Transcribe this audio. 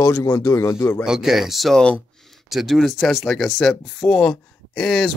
Told you we're gonna do it. We're gonna do it right now. So to do this test, like I said before, is